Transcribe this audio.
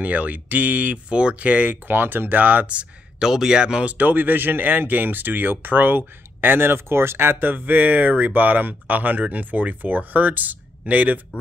LED, 4K, quantum dots, Dolby Atmos, Dolby Vision, and Game Studio Pro. And then, of course, at the very bottom, 144 hertz, native.